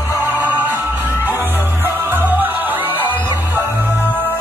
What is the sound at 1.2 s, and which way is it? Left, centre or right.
Music, right.